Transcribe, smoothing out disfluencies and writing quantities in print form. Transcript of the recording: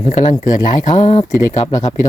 มันกำลังเกิดหลายครับสิได้กลับแล้วครับพี่น้อง